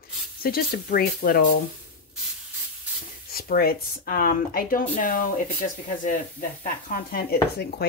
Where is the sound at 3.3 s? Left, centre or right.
Left.